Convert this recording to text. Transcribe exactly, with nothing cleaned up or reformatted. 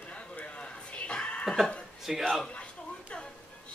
違う。